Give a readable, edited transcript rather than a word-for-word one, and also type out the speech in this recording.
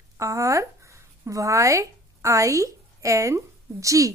R Y I N G.